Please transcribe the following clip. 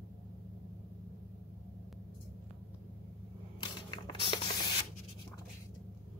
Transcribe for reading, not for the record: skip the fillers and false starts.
(no speech)